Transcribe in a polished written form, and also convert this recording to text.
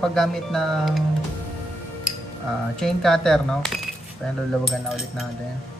Paggamit ng chain cutter, no? Kaya luluwagan na ulit natin.